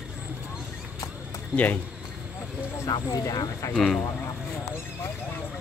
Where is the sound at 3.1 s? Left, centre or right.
Left.